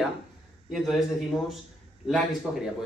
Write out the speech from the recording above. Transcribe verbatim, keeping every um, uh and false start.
Y entonces decimos la que escogería. Pues.